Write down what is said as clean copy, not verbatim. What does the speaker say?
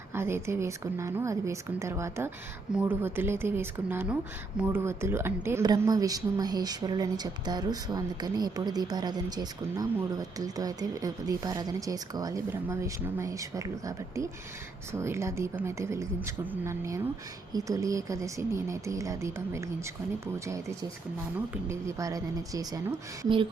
అదైతే వేసుకున్నాను. అది వేసుకున్న తర్వాత 3 ఒత్తులు అయితే వేసుకున్నాను. 3 ఒత్తులు అంటే బ్రహ్మ విష్ణు మహేశ్వరులు అని చెప్తారు. సో అందుకని ఎప్పుడు దీపారాధన చేసుకున్నా 3 ఒత్తులతో అయితే దీపారాధన చేసుకోవాలి, బ్రహ్మ విష్ణు మహేశ్వరులు కాబట్టి. సో ఇలా దీపం అయితే వెలిగించుకుంటున్నాను నేను. ఈ తొలి ఏకాదశి నేనైతే ఇలా దీపం వెలిగించుకొని పూజ అయితే చేసుకున్నాను. పిండి దీపారాధన చేశాను. మీరు.